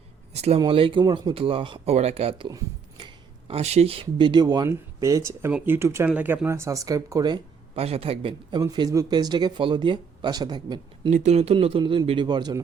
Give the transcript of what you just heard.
আসসালামু আলাইকুম রহমতুল্লাহ ওবরাকাতু। আশিক video one page এবং ইউটিউব চ্যানেলটাকে আপনারা সাবস্ক্রাইব করে পাশে থাকবেন এবং ফেসবুক পেজটাকে ফলো দিয়ে পাশে থাকবেন নিত্য নতুন নতুন নতুন ভিডিও পাওয়ার জন্য।